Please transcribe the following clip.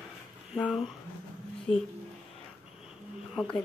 Now see. Okay.